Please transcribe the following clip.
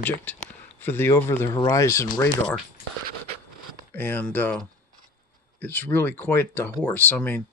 Project for the over-the-horizon radar, and it's really quite the horse. I mean,